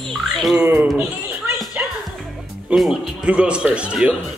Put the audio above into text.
Ooh. Ooh, who goes first? You?